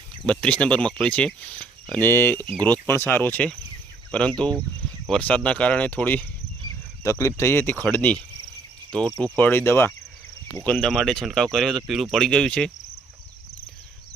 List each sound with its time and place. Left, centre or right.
0.3 s speech: centre
2.0 s speech: left
4.1 s speech: centre
7.0 s speech: left
10.7 s speech: centre
11.9 s speech: centre
12.1 s speech: centre